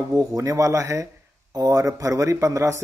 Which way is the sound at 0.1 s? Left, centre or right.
Right.